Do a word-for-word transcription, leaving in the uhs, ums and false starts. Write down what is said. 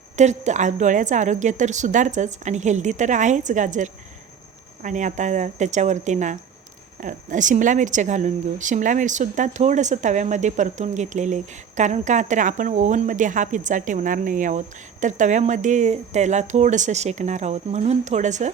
तर डोळ्याचं आरोग्य तर सुधारतंच आणि हेल्दी तर आहेच गाजर. आणि आता त्याच्यावरती ना शिमला मिरच्या घालून घेऊ. शिमला मिरचसुद्धा थोडंसं तव्यामध्ये परतून घेतलेले, कारण का तर आपण ओव्हनमध्ये हा पिझ्झा ठेवणार नाही आहोत, तर तव्यामध्ये त्याला थोडंसं शेकणार आहोत, म्हणून थोडंसं.